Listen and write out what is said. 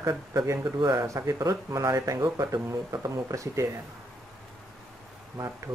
Ke bagian kedua, sakit perut menari tango ketemu presiden. Mado.